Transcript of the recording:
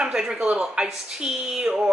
I drink a little iced tea or